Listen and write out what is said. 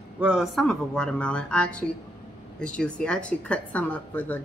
Well, some of a watermelon. Actually, it's juicy. I actually cut some up for the